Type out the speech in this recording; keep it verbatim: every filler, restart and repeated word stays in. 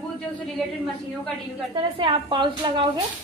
उद्योग से रिलेटेड मशीनों का डील करते हैं। इस तरह से आप पाउच लगाओगे।